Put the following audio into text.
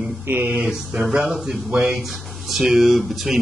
Is the relative weight to between.